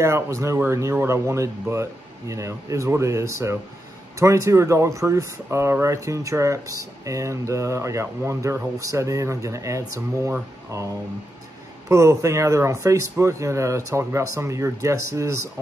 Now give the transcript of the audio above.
Out was nowhere near what I wanted, but you know, is what it is. So 22 are Dogproof raccoon traps, and I got one dirt hole set in. I'm gonna add some more. Put a little thing out there on Facebook and talk about some of your guesses